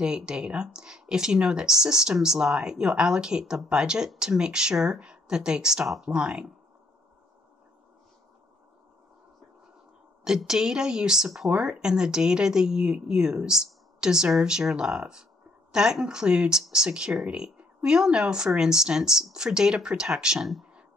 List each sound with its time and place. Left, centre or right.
0.0 s speech: centre
10.2 s speech: centre